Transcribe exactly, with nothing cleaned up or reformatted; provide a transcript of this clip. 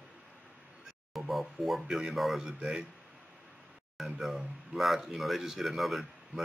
About four billion dollars a day. And uh, last, you know, they just hit another.